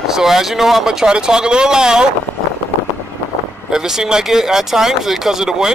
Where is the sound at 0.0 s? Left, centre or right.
Centre.